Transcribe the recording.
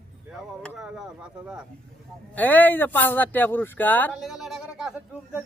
এই যে 5000 টাকা পুরস্কার।